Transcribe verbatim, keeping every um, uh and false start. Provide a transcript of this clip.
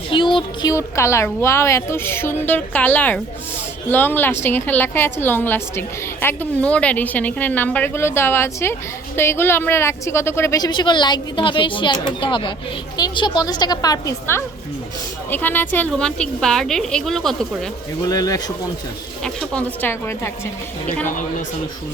Cute cute colour, wow, এত সুন্দর colour, long lasting. এখানে লেখা আছে লং লাস্টিং, একদম নো অ্যাডিশন। এখানে নাম্বারগুলো দেওয়া আছে। তো এগুলো আমরা রাখছি কত করে? বেশি বেশি করে লাইক দিতে হবে, শেয়ার করতে হবে। তিনশো পঞ্চাশ টাকা পার পিস না? এখানে আছে রোমান্টিক বার্ডের, এগুলো কত করে? এগুলো হলো একশো পঞ্চাশ। একশো পঞ্চাশ টাকা করে থাকছে। এখানে কালারগুলো আছে অনেক সুন্দর।